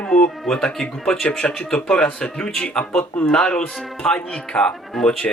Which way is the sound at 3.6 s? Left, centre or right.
Left.